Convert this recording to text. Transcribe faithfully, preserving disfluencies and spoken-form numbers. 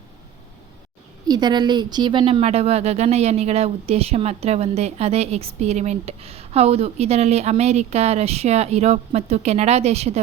ಇದರಲ್ಲಿ ಜೀವನ ಮಾಡುವ ಗಗನಯಾನಿಗಳ ಉದ್ದೇಶ ಮಾತ್ರ ಒಂದೇ, ಅದೇ ಎಕ್ಸ್ಪೆರಿಮೆಂಟ್. ಹೌದು, ಇದರಲ್ಲಿ ಅಮೆರಿಕ, ರಷ್ಯಾ, ಯುರೋಪ್ ಮತ್ತು ಕೆನಡಾ ದೇಶದ.